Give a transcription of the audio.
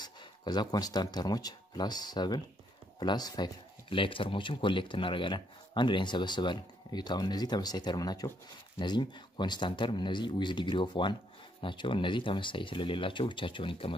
ከዛ constant term ኦች plus 7 plus 5 like term ኦችን collect እናደርጋለን። አንድ ላይ እንሰበስባለን። እዩት፣ አሁን እነዚህ ተመሳሳይ term ናቸው። እነዚህም constant term፣ እነዚህ with degree of 1 ናቸው። እነዚህ ተመሳሳይ ስለሌላቸው ብቻቸውን ይቀመጣሉ።